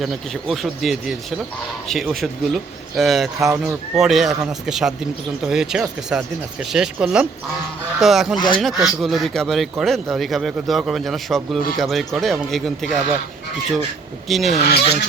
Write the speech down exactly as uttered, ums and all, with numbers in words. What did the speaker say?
যেন কিছু ওষুধ দিয়ে দিয়েছিল, সেই ওষুধগুলো খাওয়ানোর পরে এখন আজকে সাত দিন পর্যন্ত হয়েছে। আজকে সাত দিন, আজকে শেষ করলাম। তো এখন জানি না কতগুলো রিকাভারি করেন, তো রিকাভারি করে দোয়া করবেন যেন সবগুলো রিকাভারি করে এবং এখান থেকে আবার কিছু কিনে এনে।